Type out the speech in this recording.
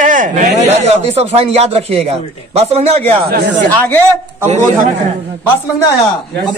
है? बैरियर। ये सब साइन याद रखिएगा। बात समझ में आ गया? आगे अवरोधक है। बात समझ में आया? अब।